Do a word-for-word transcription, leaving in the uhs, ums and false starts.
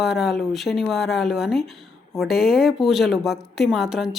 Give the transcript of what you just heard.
వారాలు శనివారాలు అని ఒకటే పూజలు, భక్తి మాత్రం.